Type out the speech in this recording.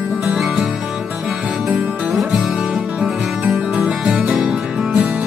(no speech)